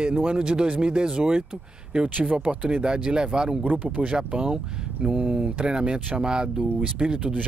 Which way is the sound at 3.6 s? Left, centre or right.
Right.